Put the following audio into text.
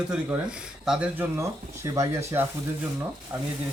তৈরি করেন, তাদের জন্য, সে ভাইয়া সে আপুদের জন্য আমি এই জিনিস।